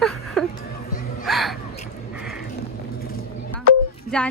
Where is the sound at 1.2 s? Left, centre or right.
Centre.